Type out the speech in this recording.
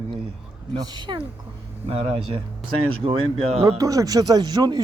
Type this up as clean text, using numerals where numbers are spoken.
No. Sianko. Na razie. Dostaniesz gołębia. No tu żech przeca żōn i